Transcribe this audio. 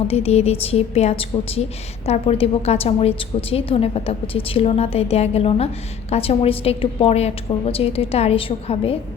মধ্যে দিয়ে দিচ্ছি পেঁয়াজ কুচি, তারপর দিব কাঁচামরিচ কুচি, ধনেপাতা কুচি ছিল না তাই দেয়া গেল না। কাঁচামরিচটা একটু পরে অ্যাড করব, যেহেতু এটা আরিশও খাবে।